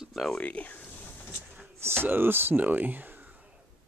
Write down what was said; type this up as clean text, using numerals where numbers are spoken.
Snowy. So snowy.